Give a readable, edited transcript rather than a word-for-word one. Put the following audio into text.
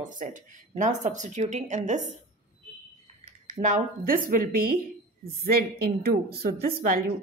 Of z. Now substituting in this, now this will be z into, so this value